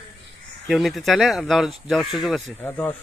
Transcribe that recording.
কেউ নিতে চাইলে যাওয়ার সুযোগ আছে। হ্যাঁ, 10।